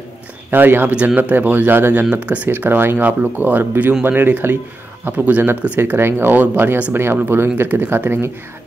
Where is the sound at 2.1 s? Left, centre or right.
Right.